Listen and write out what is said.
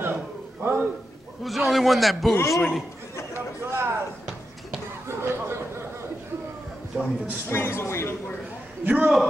Huh? Who's the only one that boos, Sweeney? Don't even start. You're a